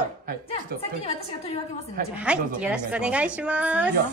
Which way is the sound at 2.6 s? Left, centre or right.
Centre.